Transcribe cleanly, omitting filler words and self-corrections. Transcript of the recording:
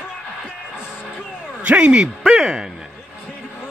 Jamie Benn.